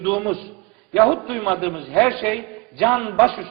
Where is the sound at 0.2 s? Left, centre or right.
Centre.